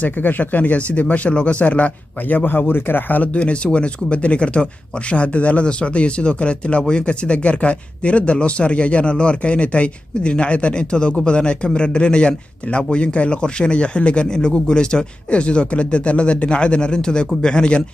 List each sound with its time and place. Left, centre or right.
0.0 s speech: left
3.3 s speech: left